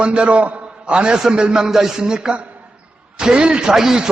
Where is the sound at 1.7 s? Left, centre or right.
Centre.